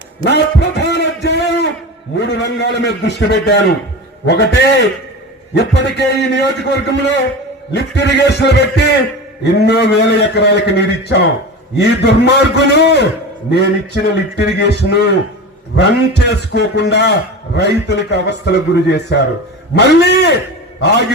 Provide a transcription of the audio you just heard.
నా ప్రధాన ధ్యేయం మూడు రంగాల మీద దృష్టి పెట్టాను. ఒకటి, ఇప్పటికే ఈ నియోజకవర్గంలో లిఫ్ట్ ఇరిగేషన్ పెట్టి ఎన్నో వేల ఎకరాలకి నీరిచ్చాం. ఈ దుర్మార్గులు నేనిచ్చిన lift irrigation run చేసుకోకుండా రైతులకు అవస్థలకు గురి చేశారు. మళ్ళీ ఆగి.